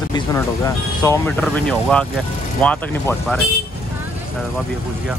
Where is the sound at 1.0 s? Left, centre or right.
Centre.